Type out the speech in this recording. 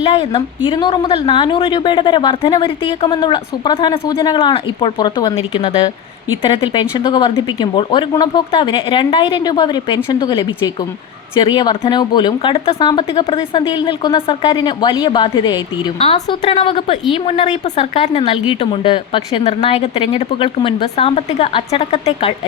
എന്നും 200 മുതൽ 400 രൂപയുടെ വരെ വർധന വരുത്തിയേക്കുമെന്നുള്ള സുപ്രധാന സൂചനകളാണ് ഇപ്പോൾ പുറത്തു വന്നിരിക്കുന്നത്. ഇത്തരത്തിൽ പെൻഷൻ തുക വർദ്ധിപ്പിക്കുമ്പോൾ ഒരു ഗുണഭോക്താവിന് 2000 രൂപ വരെ പെൻഷൻ തുക ലഭിച്ചേക്കും. ചെറിയ വർധനവ് പോലും കടുത്ത സാമ്പത്തിക പ്രതിസന്ധിയിൽ നിൽക്കുന്ന സർക്കാരിന് വലിയ ബാധ്യതയായി തീരും. ആസൂത്രണ വകുപ്പ് ഈ മുന്നറിയിപ്പ് സർക്കാരിന് നൽകിയിട്ടുമുണ്ട്. പക്ഷേ നിർണായക തിരഞ്ഞെടുപ്പുകൾക്ക് മുൻപ് സാമ്പത്തിക അച്ചടക്കത്തെക്കാൾ